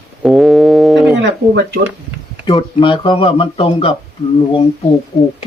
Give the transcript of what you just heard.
โอ้ แล้วเป็นยังไงปู่ว่าจุด จุดหมายความว่ามันตรงกับหลวงปู่กู